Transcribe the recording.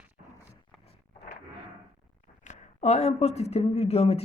AN pozitif terimli bir geometrik